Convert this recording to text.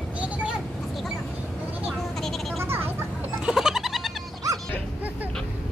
Kiko yun. Kiko. Kadete, kadete.